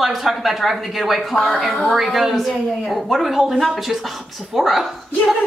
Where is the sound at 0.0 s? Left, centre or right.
Centre.